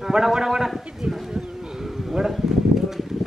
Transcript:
Vada vada vada vada.